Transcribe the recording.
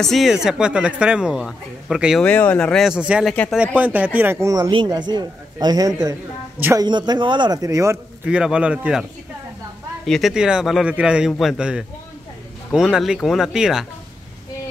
Sí, se ha puesto al extremo, va. Porque yo veo en las redes sociales que hasta de puentes se tiran con una linga así. Hay gente. Yo ahí no tengo valor a tirar. Yo tuviera valor de tirar. Y usted tuviera valor de tirar desde un puente así. Con una tira.